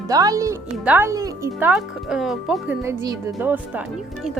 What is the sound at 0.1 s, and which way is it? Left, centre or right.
A woman's voice, centre.